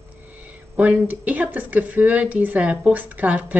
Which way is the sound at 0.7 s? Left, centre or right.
Centre.